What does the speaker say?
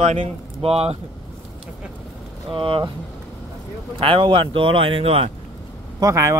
100 บ่ เออ ขายบ่อ้วนตัว 100 ตัว พ่อขายบ่